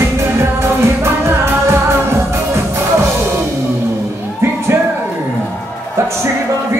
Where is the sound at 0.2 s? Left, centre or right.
Right.